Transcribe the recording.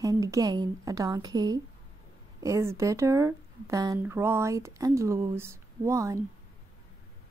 And gain a donkey is better than ride and lose one.